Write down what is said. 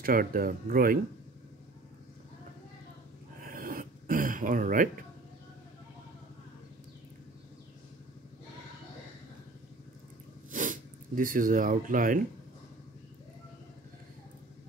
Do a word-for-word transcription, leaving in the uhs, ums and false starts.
Start the drawing. All right, this is the outline.